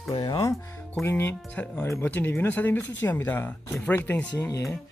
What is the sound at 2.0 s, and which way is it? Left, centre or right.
Speech, left.